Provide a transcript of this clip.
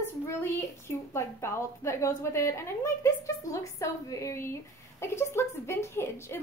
This really cute like belt that goes with it, and I'm like, this just looks so very, like, it just looks vintage. It